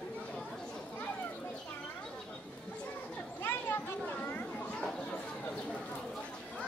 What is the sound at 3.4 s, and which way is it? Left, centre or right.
Children playing, left.